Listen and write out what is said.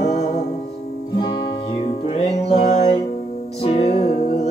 You bring light to